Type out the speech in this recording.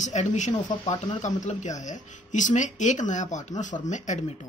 Admission of a partner का मतलब क्या है, इसमें एक नया पार्टनर फर्म में एडमिट।